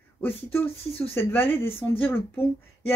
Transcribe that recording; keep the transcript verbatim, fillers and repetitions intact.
Aussitôt six ou sept valets descendirent le pont et.